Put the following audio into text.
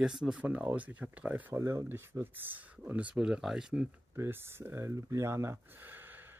Gestern davon aus, ich habe drei volle und es würde reichen bis Ljubljana.